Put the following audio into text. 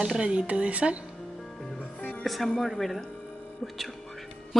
El rayito de sal. Es amor, ¿verdad? Mucho amor.